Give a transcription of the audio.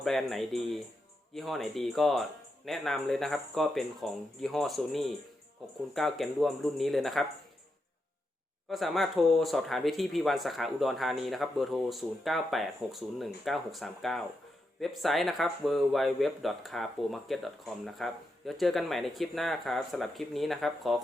แบรนด์ไหนดี ยี่ห้อไหนดีก็แนะนำเลยนะครับ ก็เป็นของยี่ห้อโซนี่6x9แกนร่วมรุ่นนี้เลยนะครับ ก็สามารถโทรสอบถามไปที่P1 สาขาอุดรธานีนะครับ เบอร์โทร 0986019639 เว็บไซต์นะครับ www.carpromarket.com นะครับ เดี๋ยวเจอกันใหม่ในคลิปหน้าครับสำหรับคลิปนี้นะครับ ขอ